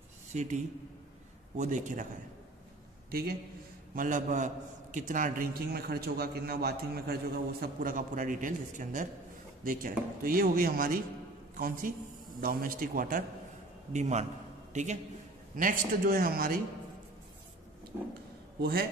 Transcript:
City वो देखे रखा है, ठीक है। मतलब कितना ड्रिंकिंग में खर्च होगा, कितना बाथिंग में खर्च होगा, वो सब पूरा का पूरा डिटेल इसके अंदर देख के रखा है। तो ये हो गई हमारी कौन सी, domestic water demand, ठीक है। नेक्स्ट जो है हमारी वो है।